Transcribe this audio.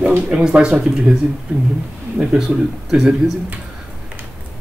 É um slice no arquivo de resina, na impressora 3D de resina.